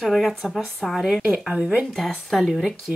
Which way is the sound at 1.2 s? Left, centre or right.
Right.